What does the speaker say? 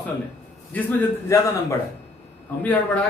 है, जिसमें ज्यादा नंबर है। हम भी हड़बड़ा।